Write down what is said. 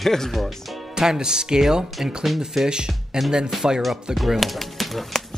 Yes, boss. Time to scale and clean the fish and then fire up the grill.